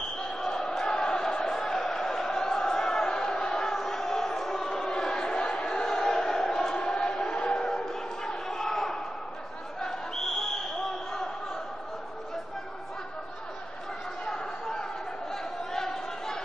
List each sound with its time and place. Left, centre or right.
0.4 s crowd: centre
9.8 s a sound: centre
14.2 s chatter: centre
15.3 s crowd: centre